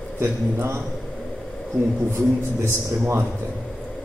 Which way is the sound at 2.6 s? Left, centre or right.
Right.